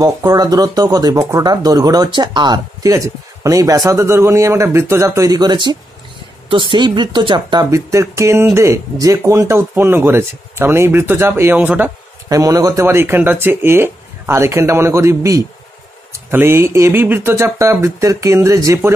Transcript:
বক্রটার দূরত্ব কত? এই বক্রটার দৈর্ঘ্যটা হচ্ছে আর, ঠিক আছে? মানে এই ব্যাসার্ধের দৈর্ঘ্য নিয়ে আমি একটা বৃত্তচাপ তৈরি করেছি। তো সেই বৃত্তচাপটা বৃত্তের কেন্দ্রে যে কোণটা উৎপন্ন করেছে, তার মানে এই বৃত্তচাপ এই অংশটা আমি মনে করতে পারি এখানটা হচ্ছে এ আর এখানটা মনে করি বি। তাহলে এই এবি বৃত্তচাপটা বৃত্তের কেন্দ্রে যে পরিমাণ